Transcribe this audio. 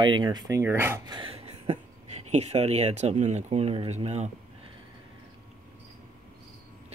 Biting her finger off. He thought he had something in the corner of his mouth.